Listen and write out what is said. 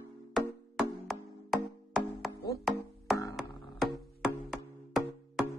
Utang.